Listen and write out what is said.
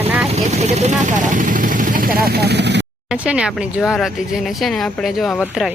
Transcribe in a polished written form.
ના કે છે કે તું ના કરાવ, નહીં કરાવતા. આપણે છે ને આપણી જ્વાર હતી, જેને છે ને આપણે જો આ વતરાવી.